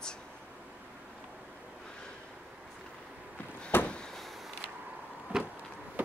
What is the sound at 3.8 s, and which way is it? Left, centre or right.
Vehicle, centre.